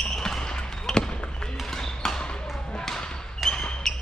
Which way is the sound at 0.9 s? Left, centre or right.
Left.